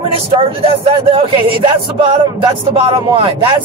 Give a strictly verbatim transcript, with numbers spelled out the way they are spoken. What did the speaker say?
Gonna starve to death. That, okay, that's the bottom. That's the bottom line. That's